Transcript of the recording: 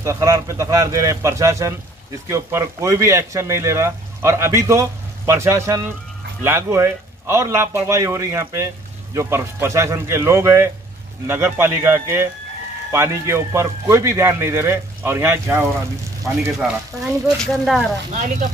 तकरार पे तकरार दे रहे हैं, प्रशासन इसके ऊपर कोई भी एक्शन नहीं ले रहा। और अभी तो प्रशासन लागू है और लापरवाही हो रही है। यहाँ पे जो प्रशासन के लोग हैं नगर पालिका के, पानी के ऊपर कोई भी ध्यान नहीं दे रहे। और यहाँ क्या हो रहा अभी, पानी कैसा आ रहा? पानी बहुत गंदा आ रहा। नाली का।